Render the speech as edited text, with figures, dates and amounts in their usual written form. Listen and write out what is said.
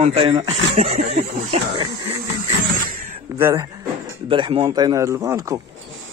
مونطينا البارح مونطينا هاد البالكو.